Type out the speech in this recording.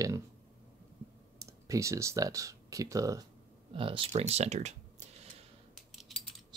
Pieces that keep the spring centered.